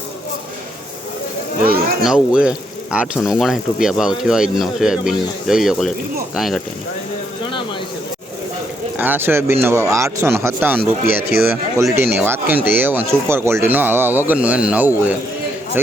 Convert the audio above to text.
જોઈ લો, નવું એ 859 રૂપિયા ભાવ થયો આજનો સોયાબીનનો. જોઈ લો ક્વોલિટી, કાંઈ ઘટે નહીં. આ સોયાબીનનો ભાવ 857 રૂપિયા થયો. ક્વોલિટીની વાત કરીએ તો A1 super ક્વોલિટીનો, હવા વગરનું એ નવું છે.